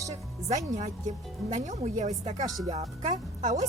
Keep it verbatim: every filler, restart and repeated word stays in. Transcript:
Заняттів. На ньому є ось така шляпка, а ось.